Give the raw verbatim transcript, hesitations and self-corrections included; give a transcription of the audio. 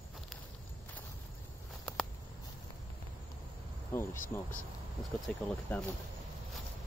Holy smokes. Let's go take a look at that one.